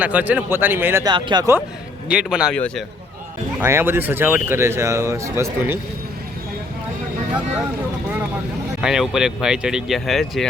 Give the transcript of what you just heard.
ખર્ચે ને પોતાની મહેનતે આખે આખો ગેટ બનાવ્યો છે. અહીંયા બધી સજાવટ કરે છે આ વસ્તુની. અહીંયા ઉપર એક ભાઈ ચડી ગયા છે જે.